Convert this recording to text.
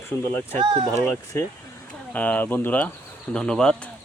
সুন্দর লাগছে, খুব ভালো লাগছে। বন্ধুরা ধন্যবাদ।